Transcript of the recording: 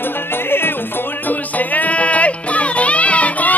وكل شيء.